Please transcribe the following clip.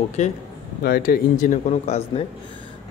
ওকে। গাড়িটার ইঞ্জিনে কোনো কাজ নেই।